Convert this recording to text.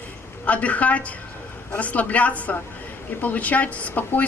Отдыхать, расслабляться и получать спокойствие.